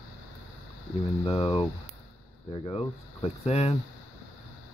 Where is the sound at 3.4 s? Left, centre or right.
Left.